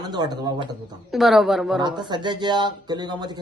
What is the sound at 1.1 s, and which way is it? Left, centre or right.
Speech, centre.